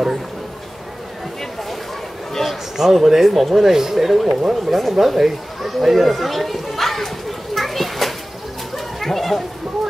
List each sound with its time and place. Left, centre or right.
2.8 s speech: centre
3.6 s speech: centre
4.3 s speech: right
4.6 s speech: centre
4.9 s chatter: centre
8.7 s a sound: centre